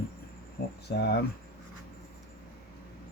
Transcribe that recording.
63